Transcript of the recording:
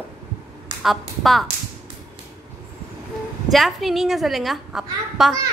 அப்பா. ஜாஃப்னி நீங்கள் சொல்லுங்க. அப்பா.